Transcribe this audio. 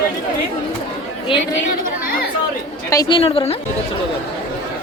ಏನ್ರಿ? ಪೈಪ್ನಿ ನೋಡಿ ಬರೋಣ.